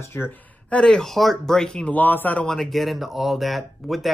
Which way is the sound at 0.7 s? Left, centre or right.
Centre.